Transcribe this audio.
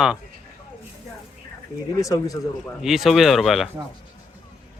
ही दिली 26,000 रुपये. ही 26,000 रुपयाला. हा.